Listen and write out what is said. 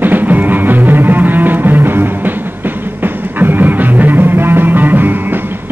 (no speech)